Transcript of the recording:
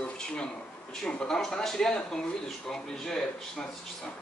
Подчиненного. Почему? Потому что она же реально потом увидит, что он приезжает к 16 часам.